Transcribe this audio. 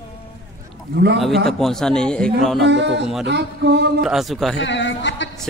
अभी तक पहुंचा नहीं, एक राउंड आप लोग को घुमा दूं। आ चुका है।